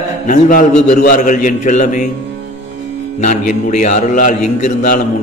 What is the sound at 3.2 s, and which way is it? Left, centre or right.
A man's voice, left.